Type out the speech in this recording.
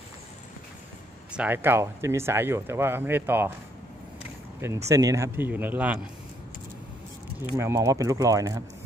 สายเก่าจะมีสายอยู่แต่ว่าไม่ได้ต่อ เป็นเส้นนี้นะครับที่อยู่ด้านล่าง ที่แมวมองว่าเป็นลูกลอยนะครับ